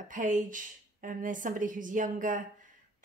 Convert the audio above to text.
A page, and there's somebody who's younger.